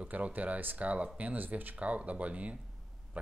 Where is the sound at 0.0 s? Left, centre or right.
Right.